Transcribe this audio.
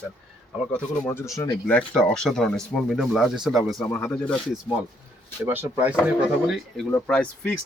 আমার কথাগুলো মনোযোগ শুনে নেই। ব্ল্যাকটা অসাধারণ, small, medium, large, XL, double XL। আমার হাতে যেটা আছে স্মল। এবার প্রাইস নিয়ে কথা বলি, এগুলো প্রাইস ফিক্সড।